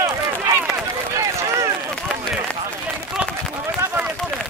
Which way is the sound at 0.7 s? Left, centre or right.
Centre.